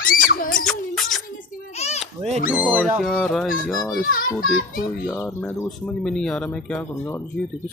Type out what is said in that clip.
यार क्या रहा है यार, इसको देखो यार, मैं तो समझ में नहीं आ रहा मैं क्या करूँ यार। ये देखो।